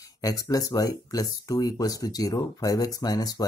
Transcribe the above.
X plus y plus 2 equals to 0, 5x minus y.